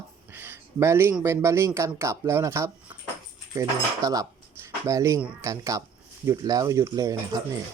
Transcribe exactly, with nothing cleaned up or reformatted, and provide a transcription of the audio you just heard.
แบริ่งเป็นแบริ่งกันกลับแล้วนะครับ เป็นตลับ แบริ่งกันกลับหยุดแล้วหยุดเลยนะครับนี่